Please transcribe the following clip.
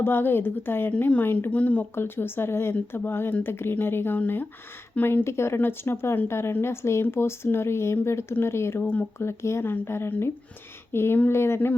బాగా ఎదుగుతాయండి. మా ఇంటి ముందు మొక్కలు చూసారు కదా, ఎంత బాగా ఎంత గ్రీనరీగా ఉన్నాయో. మా ఇంటికి ఎవరైనా వచ్చినప్పుడు అంటారండి, అసలు ఏం పోస్తున్నారు, ఏం పెడుతున్నారు ఎరువు మొక్కలకి అని అంటారండి. ఏం లేదండి.